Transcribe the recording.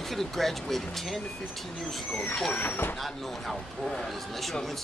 You could have graduated 10 to 15 years ago in Portland and not known how important it is unless you went.